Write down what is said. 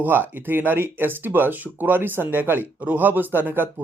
रोहा इथे येणारी ST bus शुक्रवारी संध्याकाळी रोहा बसस्थानकात.